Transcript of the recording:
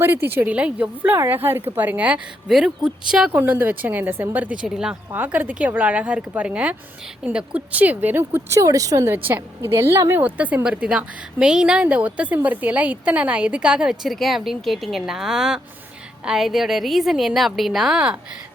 செம்பருத்தி செடியெலாம் எவ்வளோ அழகாக இருக்குது பாருங்கள். வெறும் குச்சாக கொண்டு வந்து வச்சேங்க இந்த செம்பருத்தி செடிலாம். பார்க்குறதுக்கே எவ்வளோ அழகாக இருக்குது பாருங்கள். இந்த குச்சி வெறும் குச்சி ஒடிச்சிட்டு வந்து வச்சேன். இது எல்லாமே ஒத்த செம்பருத்தி தான். மெயினாக இந்த ஒத்த செம்பருத்தியெல்லாம் இத்தனை நான் எதுக்காக வச்சுருக்கேன் அப்படின்னு கேட்டிங்கன்னா, இதோட ரீசன் என்ன அப்படின்னா,